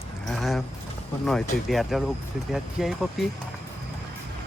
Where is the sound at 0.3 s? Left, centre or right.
Centre.